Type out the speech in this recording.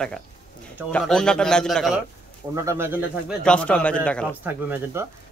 টাকা। এটা ওড়নাটা ম্যাজেন্টা কালার। ওড়নাটা ম্যাজেন্টা থাকবে, টপসটাও ম্যাজেন্টা কালার। টপস থাকবে ম্যাজেন্টা।